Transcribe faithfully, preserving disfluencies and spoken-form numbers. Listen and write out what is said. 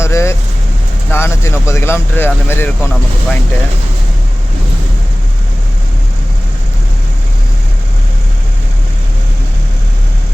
ஒரு நானூற்றி முப்பது கிலோமீட்ரு அந்த மாதிரி இருக்கும் நமக்கு பாயிண்ட்டு.